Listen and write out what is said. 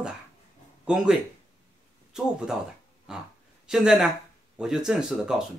的，公贵做不到的啊！现在呢，我就正式的告诉你。